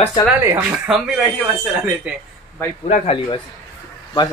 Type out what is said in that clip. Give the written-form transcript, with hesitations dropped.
बस चला ले, हम भी बैठ के बस चला लेते हैं भाई, पूरा खाली बस। बस।